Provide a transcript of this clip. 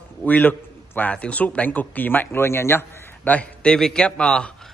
Uy lực và tiếng súp đánh cực kỳ mạnh luôn anh em nhé. Đây, TW.